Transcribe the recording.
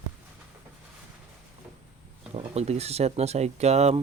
So, kapag nagsiset na side cam,